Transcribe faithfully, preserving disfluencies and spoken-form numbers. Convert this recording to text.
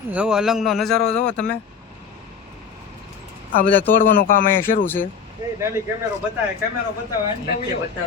જુઓ, અલંગનો નજારો જુઓ તમે. આ બધા તોડવાનું કામ અહીંયા શરૂ છે. કેમેરો બતાવે, કેમેરો બતાવે.